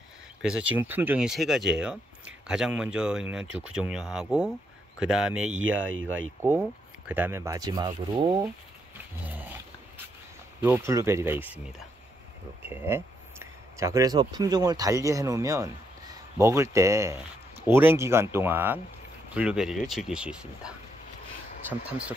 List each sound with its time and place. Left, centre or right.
0.4 s speech: centre
5.9 s speech: right
6.4 s speech: centre
9.3 s roaring cats: centre
10.6 s speech: centre
12.6 s speech: centre